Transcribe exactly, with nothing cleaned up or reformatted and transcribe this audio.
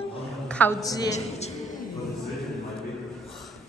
烤鸡。